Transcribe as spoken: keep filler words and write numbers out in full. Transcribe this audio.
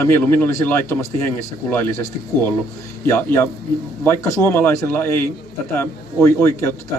Mieluummin olisin laittomasti hengissä kuin laillisesti kuollut. Ja, ja vaikka suomalaisella ei tätä oikeutta.